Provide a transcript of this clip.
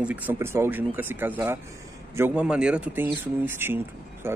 Convicção pessoal de nunca se casar. De alguma maneira tu tem isso no instinto, sabe?